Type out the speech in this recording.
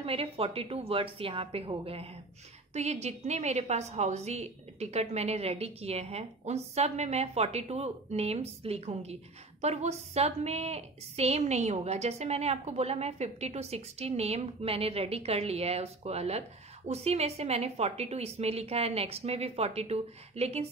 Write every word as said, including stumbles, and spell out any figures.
मेरे forty two words यहाँ पे हो गए हैं। तो ये जितने मेरे पास हाउजी टिकट मैंने रेडी किए हैं उन सब में मैं forty two names लिखूंगी, पर वो सब में सेम नहीं होगा। जैसे मैंने आपको बोला मैं fifty to sixty name मैंने रेडी कर लिया है उसको अलग, उसी में से मैंने फोर्टी टू इसमें लिखा है, नेक्स्ट में भी फोर्टी टू, लेकिन।